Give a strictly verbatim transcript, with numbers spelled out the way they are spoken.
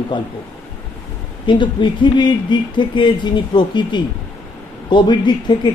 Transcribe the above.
বিকল্প। কিন্তু পৃথিবীর দিক থেকে যিনি প্রকৃতি, কবির দিক থেকে।